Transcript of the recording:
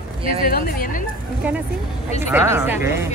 ¿Desde dónde vienen? En Kanasín. Aquí cerquita. Ah, ok.